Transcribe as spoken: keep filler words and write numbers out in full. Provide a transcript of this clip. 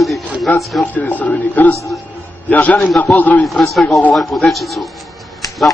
Gradske opštine Crveni krst, ja želim da pozdravim pre svega ovu lepu dečicu. Da.